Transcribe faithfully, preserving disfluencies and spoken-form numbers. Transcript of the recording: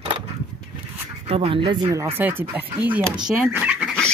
طبعا لازم العصاية تبقى في ايدي عشان.